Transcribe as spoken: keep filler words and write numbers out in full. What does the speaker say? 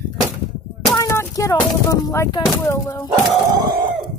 Why not get all of them like I will, though?